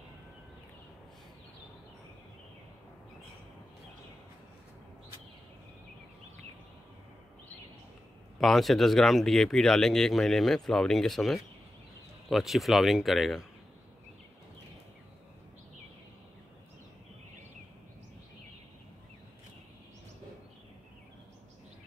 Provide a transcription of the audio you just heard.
5 से 10 ग्राम DAP डालेंगे एक महीने में फ्लावरिंग के समय, तो अच्छी फ्लावरिंग करेगा।